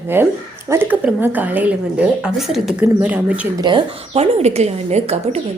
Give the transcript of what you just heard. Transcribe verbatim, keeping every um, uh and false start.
அதுக்கப்புறமா காலையில் வந்து அவசரத்துக்கு நம்ம ராமச்சந்திரன் பணம் எடுக்கலான்னு கபட்டை வந்து.